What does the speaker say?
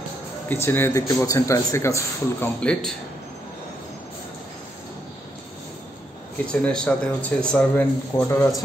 কিচেনে দেখতে পাচ্ছেন টাইলসের কাজ ফুল কমপ্লিট। কিচেনের সাথে হচ্ছে সার্ভেন্ট কোয়ার্টার আছে।